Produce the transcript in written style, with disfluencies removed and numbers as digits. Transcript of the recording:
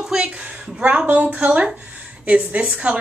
Quick brow bone color is this color.